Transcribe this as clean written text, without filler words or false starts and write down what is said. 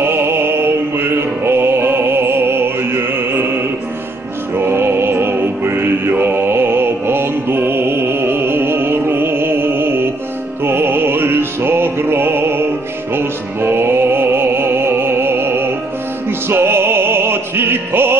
Вмирає. Взяв би я бандуру, та й заграв, що знав. Затікає.